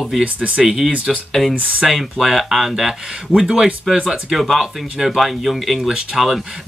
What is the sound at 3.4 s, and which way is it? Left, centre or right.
Speech, right.